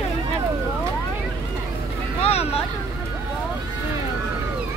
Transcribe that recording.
Mom, I don't have a ball.